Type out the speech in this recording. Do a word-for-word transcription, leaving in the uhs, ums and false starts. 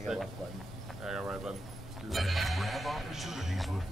I got left button. I got right button. And grab opportunities with.